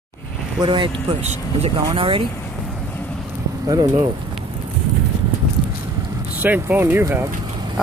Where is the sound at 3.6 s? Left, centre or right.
Right.